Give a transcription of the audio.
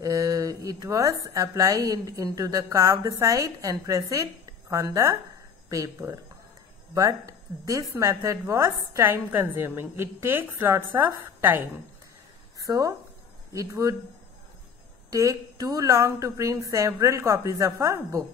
It was applied into the carved side and press it on the paper. But this method was time consuming. It takes lots of time. So it would take too long to print several copies of a book.